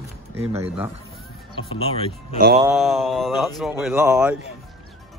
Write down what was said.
He made that. Off a lorry. Oh, that's what we like.